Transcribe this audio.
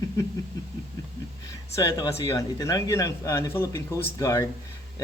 So ito kasi yon, itinanggi ni Philippine Coast Guard.